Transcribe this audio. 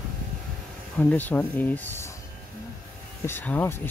And this one is, this house is.